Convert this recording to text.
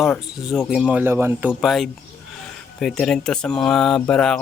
Suzuki Mola 125. Pwede rin to sa mga barako.